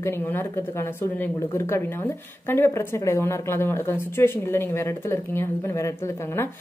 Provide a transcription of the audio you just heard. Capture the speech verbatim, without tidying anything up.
நீங்கள் ஒன்றா இருக்கிறதுக்கான சூழ்நிலை உங்களுக்கு இருக்குது அப்படின்னா வந்து கண்டிப்பாக பிரச்சனை கிடையாது, ஒன்றா இருக்கலாம். அது சுச்சுவேஷன் இல்லை, நீங்கள் வேறு இடத்துல இருக்கீங்க, ஹஸ்பண்ட் வேறு இடத்துல இருக்காங்கன்னா.